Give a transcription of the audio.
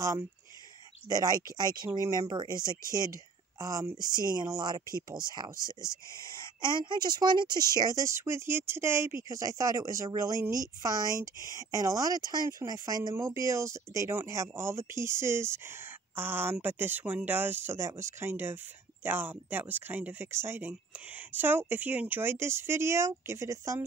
That I can remember as a kid seeing in a lot of people's houses. And I just wanted to share this with you today because I thought it was a really neat find. And a lot of times when I find the mobiles, they don't have all the pieces, but this one does. So that was kind of exciting. So if you enjoyed this video, give it a thumbs